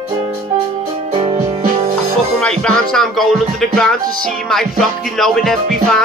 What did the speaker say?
I fucking right round, I'm going under the ground to see my crop, you know, in every farm.